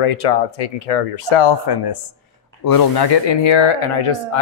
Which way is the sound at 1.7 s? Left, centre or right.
Left.